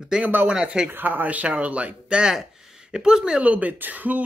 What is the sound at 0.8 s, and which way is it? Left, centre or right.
Speech, right.